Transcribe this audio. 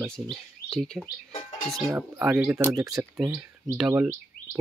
Machine है, ठीक है। इसमें आप आगे की तरफ देख सकते हैं डबल।